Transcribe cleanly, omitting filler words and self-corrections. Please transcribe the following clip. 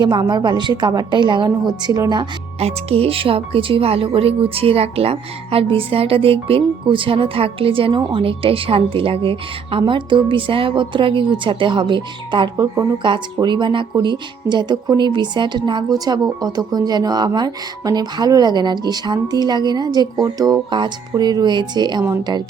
মামার বালিশের কাভারটাই লাগানো হচ্ছিল না। আজকে সব কিছুই ভালো করে গুছিয়ে রাখলাম। আর বিছানাটা দেখবেন গুছানো থাকলে যেন অনেকটাই শান্তি লাগে। আমার তো বিছানাপত্র আগে গুছাতে হবে, তারপর কোনো কাজ করি বা না করি, যতক্ষণ এই বিছানাটা না গোছাবো অতক্ষণ যেন আমার মানে ভালো লাগে না আর কি, শান্তি লাগে না যে কত কাজ পড়ে রয়েছে এমনটা আর কি।